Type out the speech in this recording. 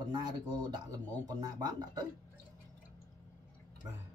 ប៉ុណ្ណាឬក៏ដាក់ល្មមប៉ុណ្ណាបានដាក់ទៅបាទ។